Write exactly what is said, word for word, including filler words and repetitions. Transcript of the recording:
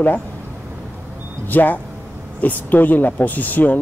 Ya estoy en la posición.